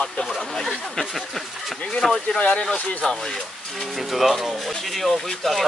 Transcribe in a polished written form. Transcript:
ってもらう。はい。右のうちの槍のシーサーもいいよ。本当だ。お尻を拭いてあげる。